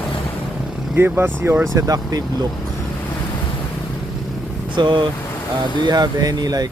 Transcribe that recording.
Give us your seductive look. So, do you have any like